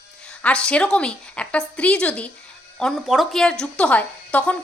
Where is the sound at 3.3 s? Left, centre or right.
Centre.